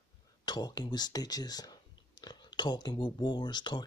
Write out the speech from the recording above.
Talking with Stitches, talking with Wars, talking.